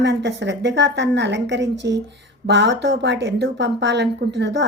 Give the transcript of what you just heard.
అంత శ్రద్ధగా తనను అలంకరించి బావతో పాటు ఎందుకు పంపాలనుకుంటున్నదో.